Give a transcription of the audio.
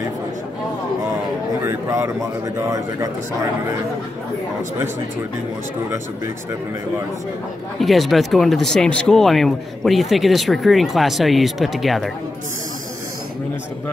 Defense. I'm very proud of my other guys that got to sign today, especially to a D1 school. That's a big step in their life. So. You guys both going to the same school. I mean, what do you think of this recruiting class OU's put together? I mean, it's the best.